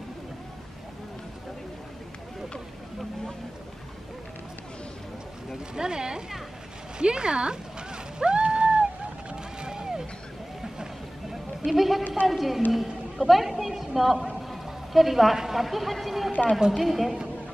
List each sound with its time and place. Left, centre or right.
5.8 s speech: centre
7.0 s a sound: right
9.3 s vehicle: right
11.6 s a woman's voice: centre